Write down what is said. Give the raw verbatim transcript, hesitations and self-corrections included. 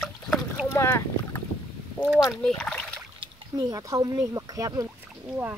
ធំធំមកអូអានេះនេះអាធំនេះមកក្រាបនេះវ៉ា។